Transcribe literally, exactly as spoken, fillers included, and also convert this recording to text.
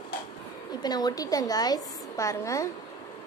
இப்போ நான் ஒட்டிட்டேன் காய்ஸ், பாருங்கள்.